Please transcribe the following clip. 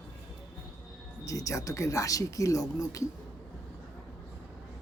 যে জাতকের রাশি কি, লগ্ন কি।